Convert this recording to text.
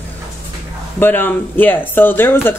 But yeah, so there was a